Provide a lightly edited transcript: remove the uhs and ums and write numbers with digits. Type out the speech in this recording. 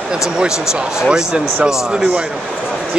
And some hoisin sauce. Hoisin sauce. This is the new item.